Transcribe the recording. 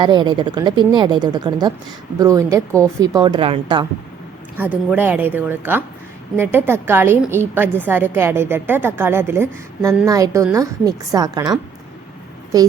Add ചെയ്ത് കൊടുക്കുന്നുണ്ട്. പിന്നെ ആഡ് ചെയ്ത് കൊടുക്കുന്നത് ബ്രൂവിന്റെ കോഫി പൗഡറാണ് കേട്ടോ. അതും കൂടെ ആഡ് ചെയ്ത് കൊടുക്കുക. എന്നിട്ട് തക്കാളിയും ഈ പഞ്ചസാരയൊക്കെ ആഡ് ചെയ്തിട്ട് തക്കാളി അതിൽ നന്നായിട്ടൊന്ന് മിക്സ് ആക്കണം.